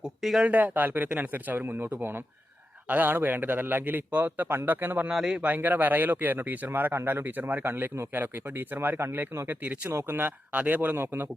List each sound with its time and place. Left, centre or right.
0.2 s speech: centre
0.4 s speech: right
5.0 s speech: centre
5.4 s speech: right
9.9 s speech: right
10.2 s speech: right